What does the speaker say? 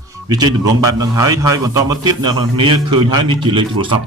វាចេញទម្រង់បែបហ្នឹងហើយហើយបន្តមកទៀតអ្នកនរគ្នាឃើញហើយនេះជាលេខទូរស័ព្ទ។